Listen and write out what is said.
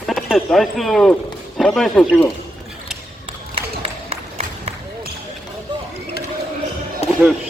나이스. 잘만 했어요, 지금. 보세요.